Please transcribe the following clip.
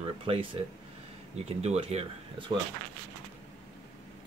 Replace it. You can do it here as well.